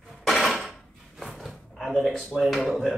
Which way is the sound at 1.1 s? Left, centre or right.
Centre.